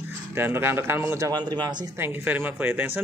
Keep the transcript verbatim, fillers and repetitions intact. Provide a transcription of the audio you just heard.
Dan rekan-rekan mengucapkan terima kasih. Thank you very much for your attention.